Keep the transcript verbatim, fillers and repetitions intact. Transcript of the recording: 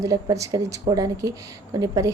పరిష్కరించుకోవడానికి కొన్ని పరి.